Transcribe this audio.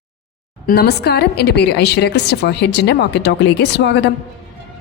നമസ്കാരം, എന്റെ പേര് ഐശ്വര്യ ക്രിസ്റ്റഫർ. ഹെഡ്ജിന്റെ മാർക്കറ്റ് ടോക്കിലേക്ക് സ്വാഗതം.